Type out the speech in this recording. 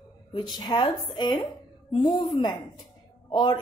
which helps in movement, or